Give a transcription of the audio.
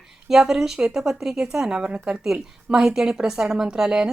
यावरील श्वेतपत्रिकेचं अनावरण करतील. माहिती आणि प्रसारण मंत्रालयानं.